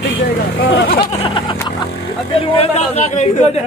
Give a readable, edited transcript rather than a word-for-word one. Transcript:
दिख जाएगा।